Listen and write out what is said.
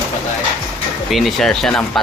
Finisher siya ng